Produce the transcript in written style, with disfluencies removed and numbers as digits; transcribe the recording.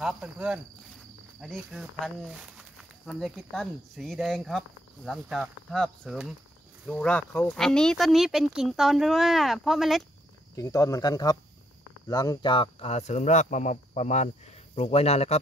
ครับเพื่อนๆ อันนี้คือพันธุ์ ลำไยกิตันสีแดงครับ หลังจากทาบเสริมดูรากเขาครับ อันนี้ต้นนี้เป็นกิ่งตอนหรือว่าเพาะเมล็ด กิ่งตอนเหมือนกันครับ หลังจากเสริมรากมาประมาณปลูกไว้นานแล้วครับ